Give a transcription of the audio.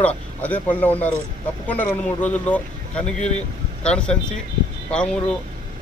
అదే పనిలో ఉన్నారు. తప్పకుండా 2-3 రోజుల్లో కనిగిరి కాన్స్టిట్యున్సీ, పామూరు.